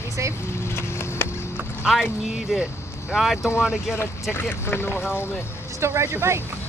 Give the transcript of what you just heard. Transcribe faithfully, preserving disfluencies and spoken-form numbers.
Be safe. I need it. I don't want to get a ticket for no helmet. Just don't ride your bike.